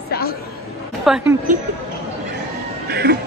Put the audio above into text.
Funny.